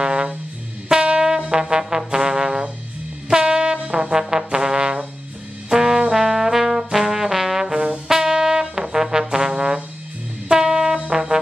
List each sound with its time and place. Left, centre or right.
0.0 s music: right
0.8 s brass instrument: right
1.5 s trombone: centre
3.3 s brass instrument: centre
5.7 s music: centre
6.1 s trombone: centre
7.7 s trombone: right
8.1 s trombone: centre
10.5 s music: centre